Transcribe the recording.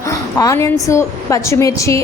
Onions, పచ్చిమిర్చి.